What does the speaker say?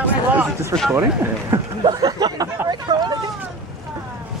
Is it just recording? Yeah.